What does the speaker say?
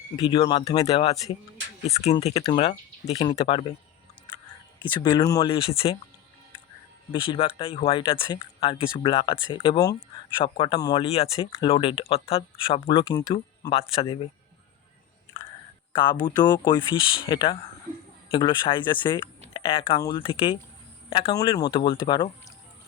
ভিডিওর মাধ্যমে দেওয়া আছে, স্ক্রিন থেকে তোমরা দেখে নিতে পারবে। কিছু বেলুন মলি এসেছে, বেশিরভাগটাই হোয়াইট আছে আর কিছু ব্ল্যাক আছে, এবং সবকটা মলি আছে লোডেড, অর্থাৎ সবগুলো কিন্তু বাচ্চা দেবে। কাবুতো কৈফিশ এটা, এগুলো সাইজ আছে এক আঙুল থেকে এক আঙুলের মতো বলতে পারো।